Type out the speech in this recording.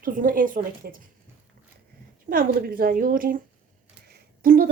Tuzunu en son ekledim. Şimdi ben bunu bir güzel yoğurayım. Bunda da